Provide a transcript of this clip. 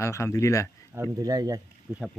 Alhamdulillah. Alhamdulillah ya bisa.